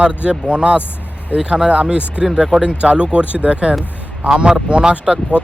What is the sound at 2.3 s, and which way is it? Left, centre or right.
Speech, right.